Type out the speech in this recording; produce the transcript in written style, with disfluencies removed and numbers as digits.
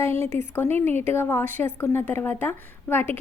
తీసుకొని నీట్గా వాష్ చేసుకున్న తర్వాత వాటికి.